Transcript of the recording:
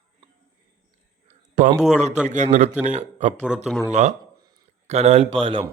പാമ്പ് വളർത്തൽ കേന്ദ്രത്തിന് അപ്പുറത്തുമുള്ള കനാൽ പാലം.